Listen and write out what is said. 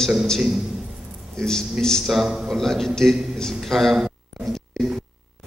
17 is Mr. Olajide Hezekiah.